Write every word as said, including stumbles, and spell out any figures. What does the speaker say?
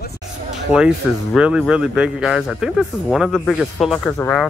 Place is really, really big, you guys. I think this is one of the biggest Foot Lockers around.